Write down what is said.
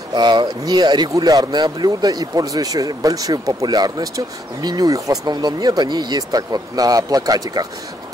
Нерегулярное блюдо и пользующееся большой популярностью. В меню их в основном нет, они есть так вот на плакатиках.